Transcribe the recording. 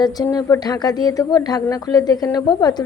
তার জন্য এরপর ঢাকা দিয়ে দেবো। ঢাকনা খুলে দেখে নেবো পাতুল।